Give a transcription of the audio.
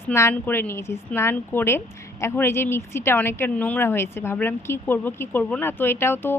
স্নান করে নিয়েছি। স্নান করে এখন এই যে মিক্সিটা অনেকটা নোংরা হয়েছে, ভাবলাম কি করব কি করব না, তো এটাও তো।